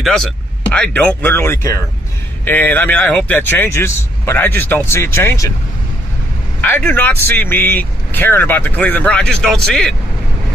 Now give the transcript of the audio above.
Doesn't. I don't literally care. And I mean, I hope that changes, but I just don't see it changing. I do not see me caring about the Cleveland Browns. I just don't see it.